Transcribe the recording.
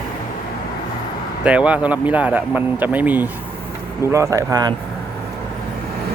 แต่ว่าสำหรับมิราจอะมันจะไม่มี รูล่อสายพาน